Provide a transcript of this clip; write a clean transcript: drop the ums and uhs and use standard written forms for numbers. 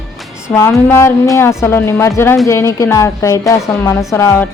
స్వామివారిని అసలు నిమజ్జనం చేయడానికి నాకైతే అసలు మనసు రావట్లేదు.